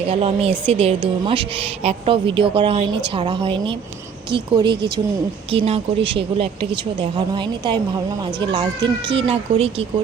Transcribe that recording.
গেল আমি এসেছি 1.5-2 মাস, একটাও ভিডিও করা হয়নি, ছাড়া হয়নি। কি করি কিছু কি না করি সেগুলো একটা কিছু দেখানো হয়নি। তাই ভাবলাম আজকে লাস্ট দিন কি না করি কি করি।